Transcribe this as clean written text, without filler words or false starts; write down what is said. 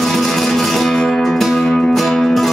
(no speech)